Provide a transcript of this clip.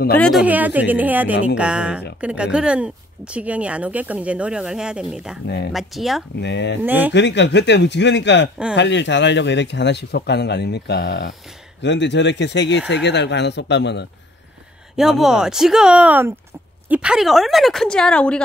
그래도 해야 되긴 해야 되니까. 그러니까 네. 그런 지경이 안 오게끔 이제 노력을 해야 됩니다. 네. 맞지요? 네. 네. 그러니까 그때 그러니까 관리를 잘하려고 이렇게 하나씩 솎아는 거 아닙니까? 그런데 저렇게 세 개, 세 개 달고 하나 솎아면은 여보, 지금 이파리가 얼마나 큰지 알아, 우리가.